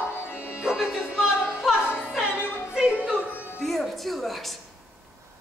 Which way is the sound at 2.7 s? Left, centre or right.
Centre.